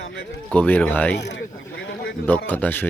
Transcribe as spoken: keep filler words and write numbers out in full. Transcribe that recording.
কবির ভাই দক্ষতা সহিত।